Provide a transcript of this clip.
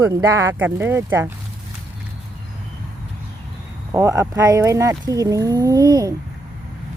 พิ่งด่ากันเด้อจ้ะ ขออภัยไว้ณที่นี้